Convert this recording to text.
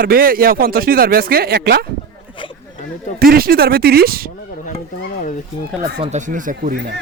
পারবে ইয়া 50 নিতে পারবে আজকে একলা? 30 নিতে পারবে? 30? আমি তো মনে হয় যে কিং খেলা 50 নিচে করি না।